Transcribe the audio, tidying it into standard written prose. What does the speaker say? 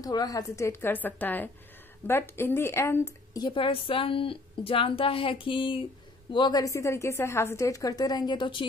थोड़ा हेजिटेट कर सकता है, but in the and ये पर्सन जानता है कि वो अगर इसी तरीके से हेजिटेट करते रहेंगे तो।